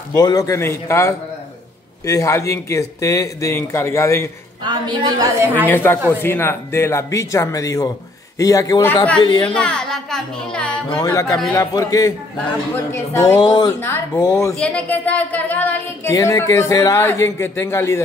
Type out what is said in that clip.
Vos lo que necesitas es alguien que esté de encargada en esta cocina de las bichas, me dijo. Y ya que vos lo estás pidiendo. La Camila. No, y la Camila, ¿por qué? Porque sabe cocinar. Vos tiene que estar encargada alguien que tiene que ser alguien que tenga liderazgo.